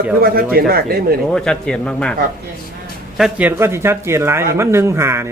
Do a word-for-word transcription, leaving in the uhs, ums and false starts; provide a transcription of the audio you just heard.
ถือว่าชัดเจนมากได้มือนี่ โอ้ชัดเจนมาก ครับ ๆ ชัดเจนก็ที่ชัดเจนหลายนี่มันหนึ่งหานี่